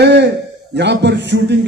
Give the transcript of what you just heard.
यहाँ पर शूटिंग।